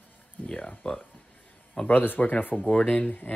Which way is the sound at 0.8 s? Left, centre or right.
Left.